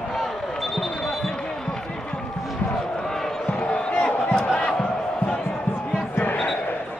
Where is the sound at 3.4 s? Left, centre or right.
Left.